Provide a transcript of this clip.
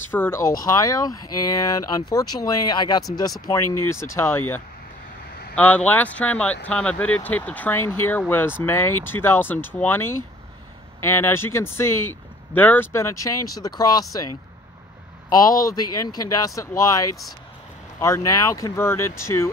Oxford, Ohio, and unfortunately I got some disappointing news to tell you. The last time I videotaped the train here was May 2020, and as you can see, there's been a change to the crossing. All of the incandescent lights are now converted to